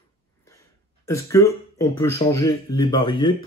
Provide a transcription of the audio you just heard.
Est-ce que on peut changer les barillets?